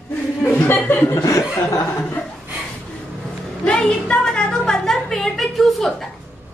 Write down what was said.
नहीं, इतना बता दो, बंदर पेड़ पे क्यों सोता है?